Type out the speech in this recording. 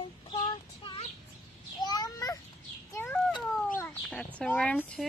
That's a worm too.